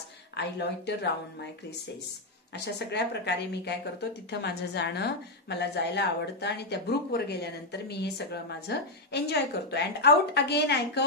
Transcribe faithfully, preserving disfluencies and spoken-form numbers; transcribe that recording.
I loiter round my creases. अशा सगळ्या प्रकारे मी काय करतो, तिथं माझं जाणं मला जायला आवडतं आणि त्या ब्रुकवर गेल्यानंतर मी हे सगळं माझं एन्जॉय करतो. And out again I come.